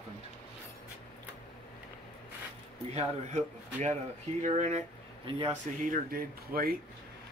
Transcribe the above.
We had a heater in it, and yes, the heater did plate.